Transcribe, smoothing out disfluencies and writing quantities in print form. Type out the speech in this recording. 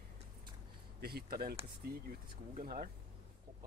Vi hittade en liten stig ut i skogen här. Hoppas.